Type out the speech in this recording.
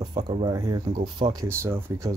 Motherfucker right here can go fuck himself because.